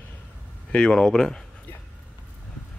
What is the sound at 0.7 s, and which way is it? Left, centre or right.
Speech, centre.